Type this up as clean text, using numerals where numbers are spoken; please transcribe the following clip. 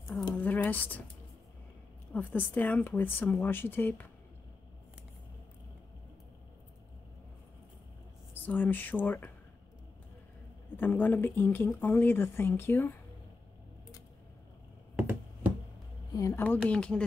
The rest of the stamp with some washi tape. So I'm sure that I'm going to be inking only the thank you. And I will be inking this.